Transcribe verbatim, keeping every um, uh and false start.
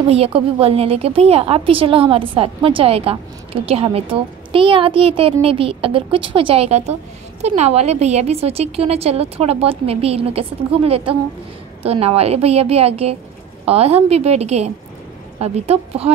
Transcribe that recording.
भैया को भी बोलने लगे, भैया आप भी चलो हमारे साथ, मज़ा आएगा, क्योंकि हमें तो नहीं आती है तैरने भी, अगर कुछ हो जाएगा तो। तो नाव वाले भैया भी सोचे क्यों ना चलो थोड़ा बहुत मैं भी इन लोगों के साथ घूम लेता हूँ। तो नाव वाले भैया भी आ गए और हम भी बैठ गए। अभी तो बहुत।